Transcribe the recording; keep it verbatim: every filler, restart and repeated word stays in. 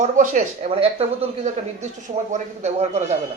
সর্বশেষ মানে একটা বোতল কিন্তু একটা নির্দিষ্ট সময় পরে কিন্তু ব্যবহার করা যাবে না।